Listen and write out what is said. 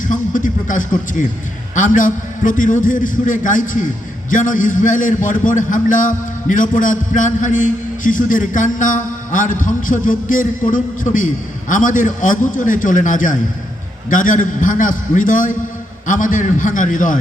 সংহতি প্রকাশ করছি। আমরা প্রতিরোধের সুরে গাইছি যেন ইসরায়েলের বর্বর হামলা, নিরপরাধ প্রাণহানি, শিশুদের কান্না আর ধ্বংসযজ্ঞের করুণ ছবি আমাদের অগোচরে চলে না যায়। গাজার ভাঙা হৃদয় আমাদের ভাঙা হৃদয়।